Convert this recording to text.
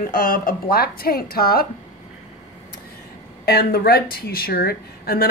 Of a black tank top and the red t-shirt, and then